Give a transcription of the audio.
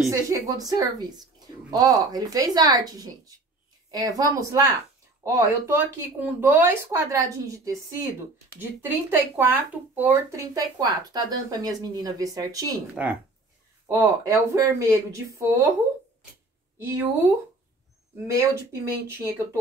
Você chegou do serviço. Ó, ele fez arte, gente. É, vamos lá? Ó, eu tô aqui com dois quadradinhos de tecido de 34 por 34. Tá dando pra minhas meninas ver certinho? Tá. Ó, é o vermelho de forro e o meu de pimentinha que eu tô